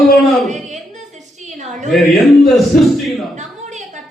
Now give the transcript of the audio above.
ஒருவனாலும் வேறு எந்த சிருஷ்டியினாலும் வேறு எந்த சிருஷ்டியினாலும் நம்முடைய.